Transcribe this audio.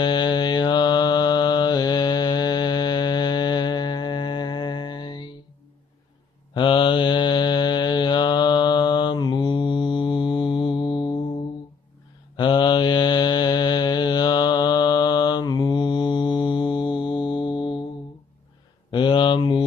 Hare Hare Ramu Hare Ramu Ramu.